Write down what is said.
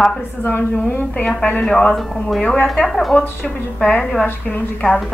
Tá precisando de um, tem a pele oleosa como eu e até para outros tipos de pele, eu acho que ele é indicado.